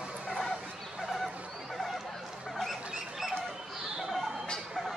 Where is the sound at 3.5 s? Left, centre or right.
Centre.